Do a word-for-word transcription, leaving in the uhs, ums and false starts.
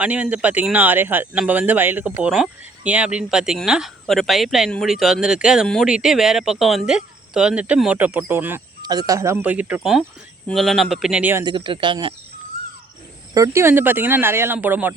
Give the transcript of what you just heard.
மணி வந்து பார்த்திங்கன்னா ஆறேகால். நம்ம வந்து வயலுக்கு போகிறோம். ஏன் அப்படின்னு பார்த்தீங்கன்னா, ஒரு பைப் லைன் மூடி திறந்துருக்கு. அதை மூடிட்டு வேறு பக்கம் வந்து திறந்துட்டு மோட்டரை போட்டு விடணும். அதுக்காக தான் போய்கிட்டு இருக்கோம். இவங்களும் நம்ம பின்னாடியே வந்துக்கிட்டு இருக்காங்க. ரொட்டி வந்து பார்த்திங்கன்னா நிறையாலாம் போட மாட்டோம்.